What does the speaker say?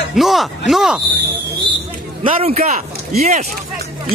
Nu! Nu! N-arunca! Ieși!